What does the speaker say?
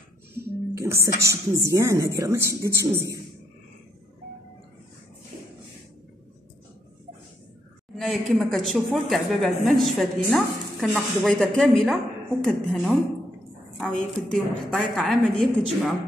كاين خصها تشد مزيان، هذه راه ما تشدتش مزيان. هنايا كما كتشوفوا الكعبة بعد ما نشفات لينا كناخذ بيضة كاملة وكدهنهم، ها هي كديرهم بواحد الطريقة عملية كتجمعهم.